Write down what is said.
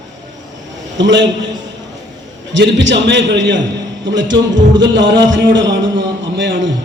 നമ്മളെ ജനിപ്പിച്ച അമ്മയെ കഴിഞ്ഞാൽ നമ്മൾ ഏറ്റവും കൂടുതൽ ആരാധനയോടെ കാണുന്ന അമ്മയാണ്.